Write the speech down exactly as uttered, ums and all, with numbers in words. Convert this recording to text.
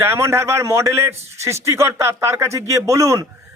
Diamond Harbour মডেলের সৃষ্টিকর্তা, তার কাছে গিয়ে বলুন।